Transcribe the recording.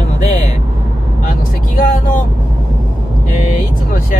ので、関川の、いつの試合